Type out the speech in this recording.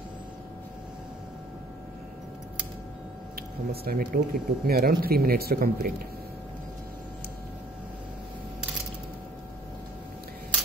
How much time it took? It took me around 3 minutes to complete.